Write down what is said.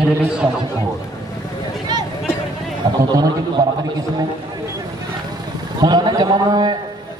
अब तो दोनों टीम बराबरी की इसमें। पुराने जमाने में।